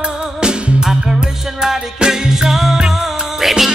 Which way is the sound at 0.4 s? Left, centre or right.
Right.